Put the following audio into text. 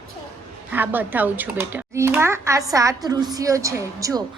હા, બતાવું છું બેટા. રીવા, આ સાત ઋષિઓ છે, જો.